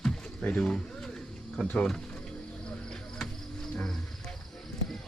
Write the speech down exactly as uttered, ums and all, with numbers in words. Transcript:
ไปดู control อ่า